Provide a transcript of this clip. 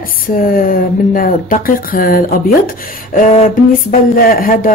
كأس من الدقيق الأبيض. بالنسبة لهذا.